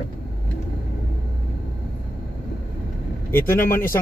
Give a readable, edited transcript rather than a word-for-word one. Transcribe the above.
Ito naman isang